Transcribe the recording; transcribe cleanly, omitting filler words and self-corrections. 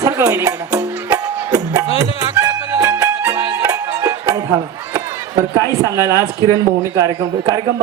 सारखं वहिनीकडं. काय थांबा. बरं, काय सांगाल आज किरण भाऊनी कार्यक्रम?